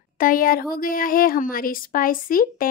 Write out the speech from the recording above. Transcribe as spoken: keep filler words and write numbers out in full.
तैयार हो गया है हमारी स्पाइसी।